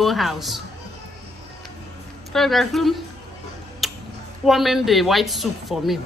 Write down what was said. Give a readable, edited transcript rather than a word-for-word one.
Own house. So they're warming the white soup for me.